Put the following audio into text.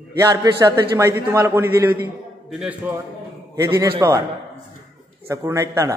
या RPS 76ची माहिती तुम्हाला कोणी दिली होती? दिनेश पवार. हे दिनेश पवार, सकरू नाईक तांडा.